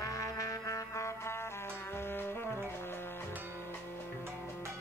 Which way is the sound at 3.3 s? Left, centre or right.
Right.